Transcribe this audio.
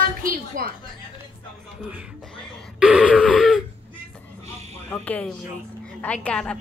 P1. Okay, I gotta.